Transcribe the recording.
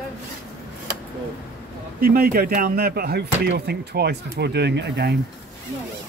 He may go down there, but hopefully he'll think twice before doing it again.